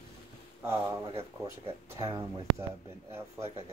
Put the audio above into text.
Of course, I got Town with Ben Affleck. I got